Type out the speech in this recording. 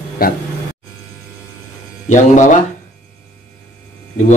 Cut. Yang bawah dibuang.